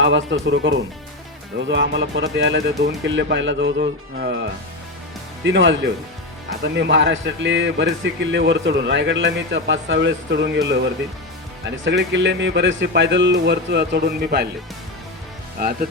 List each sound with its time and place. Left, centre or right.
0.0 s a man's voice: right
5.5 s a man's voice: right
15.6 s speech: right